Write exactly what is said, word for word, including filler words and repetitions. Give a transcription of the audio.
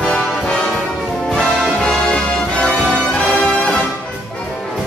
(no speech)